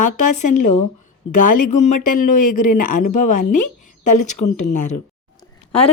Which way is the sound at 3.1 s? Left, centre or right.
Left.